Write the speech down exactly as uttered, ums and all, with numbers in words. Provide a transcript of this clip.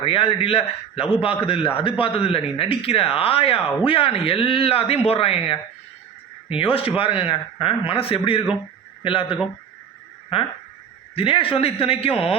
ரியாலிட்டியில் love பார்க்குது இல்லை, அது பார்த்தது இல்லை, நீ நடிக்கிற ஆயா ஊயான்னு எல்லாத்தையும் போடுறாங்கங்க. நீங்கள் யோசிச்சு பாருங்கங்க. ஆ, மனசு எப்படி இருக்கும் எல்லாத்துக்கும்? ஆ, தினேஷ் வந்து இத்தனைக்கும்.